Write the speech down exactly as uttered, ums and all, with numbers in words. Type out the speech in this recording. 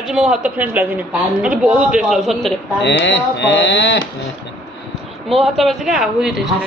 ଆଜି ମୋ ହାତ ଫ୍ରେଣ୍ଡସ୍ ଲାଗିନି, ମତେ ବହୁତ ଟେଷ୍ଟ ଲାଗୁଛି ସତରେ। ମୋ ହାତ ବାଜିଲେ ଆହୁରି ଟେଷ୍ଟ।